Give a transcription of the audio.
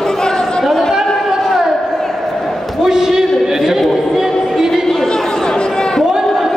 На татами приглашают мужчины 270 единиц. Бой.